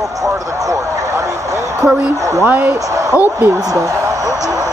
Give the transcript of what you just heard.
Part of the court. I mean, Curry wide open. Let's go.